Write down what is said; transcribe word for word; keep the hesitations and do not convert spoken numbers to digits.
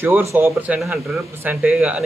Sure सौ percent hundred percent.